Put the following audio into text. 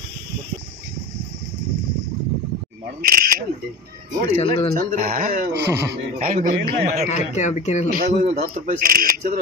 ನೋಡಿ, ಚಂದ. ಅದಕ್ಕೇನಿಲ್ಲ. ಒಂದು 10 ರೂಪಾಯಿ. ಹಚ್ಚಿದ್ರೆ.